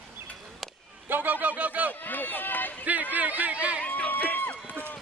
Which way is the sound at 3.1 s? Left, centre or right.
Right.